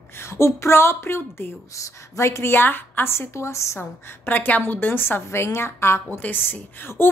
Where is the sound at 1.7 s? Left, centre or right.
Left.